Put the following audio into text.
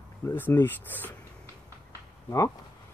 Da ist nichts. Na?